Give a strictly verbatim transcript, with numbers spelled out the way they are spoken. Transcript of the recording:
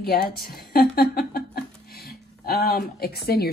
Get um, extend your